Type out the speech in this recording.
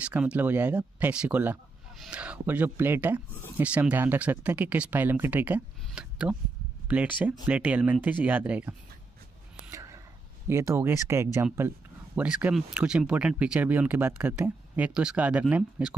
इसका मतलब हो जाएगा फैसिकोला। और जो प्लेट है इससे हम ध्यान रख सकते हैं कि किस फाइलम की ट्रिक है, तो प्लेट से प्लेटीहेल्मिन्थीज याद रहेगा। ये तो हो गया इसका एग्जाम्पल। और इसके कुछ इंपॉर्टेंट फीचर भी उनकी बात करते हैं। एक तो इसका अदर नेम, इसको